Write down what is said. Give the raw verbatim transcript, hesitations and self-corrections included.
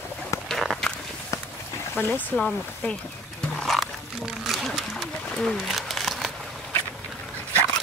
បើនេះស្លម្ទេសអឺ។